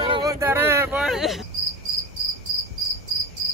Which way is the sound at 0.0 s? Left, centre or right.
Centre.